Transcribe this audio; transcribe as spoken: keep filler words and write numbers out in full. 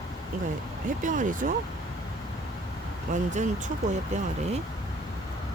그러니까 햇병아리죠? 완전 초보 햇병아리.